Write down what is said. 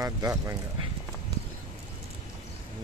దారుణంగా.